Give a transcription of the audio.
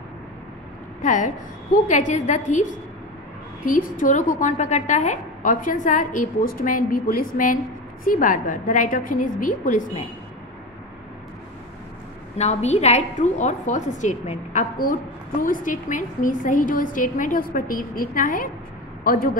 Third, who catches the thieves? Thieves चोरों को कौन पकड़ता है? Options are A postman, B policeman, C barber. The right option is B policeman. Now B, write true or false statement. आपको true statement mean सही जो statement है उस पर टी लिखना है और जो।